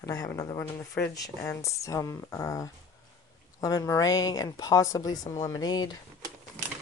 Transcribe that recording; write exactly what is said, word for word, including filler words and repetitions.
And I have another one in the fridge and some uh, lemon meringue and possibly some lemonade.